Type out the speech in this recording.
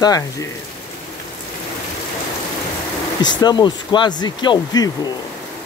Tarde. Estamos quase que ao vivo.